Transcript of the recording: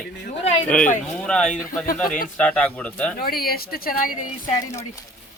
105 ರೂಪಾಯಿ. 105 ರೂಪಾಯಿಂದ range start ಆಗ್ಬಿಡುತ್ತೆ. ನೋಡಿ, ಎಷ್ಟು ಚೆನ್ನಾಗಿದೆ ಈ ಸ್ಯಾರಿ ನೋಡಿ.